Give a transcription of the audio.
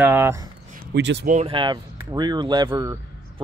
We just won't have rear lever